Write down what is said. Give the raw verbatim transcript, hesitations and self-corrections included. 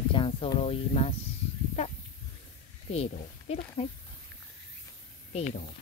ちゃん揃いました。ペロペロ、はい。ペロ。